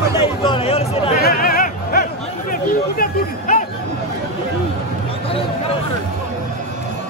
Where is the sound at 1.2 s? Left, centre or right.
Left.